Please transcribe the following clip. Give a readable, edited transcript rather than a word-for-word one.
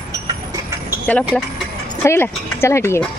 ଚାଲ, ଚାଲ, ସରିଗଲା, ଚାଲ ହେଠିକି।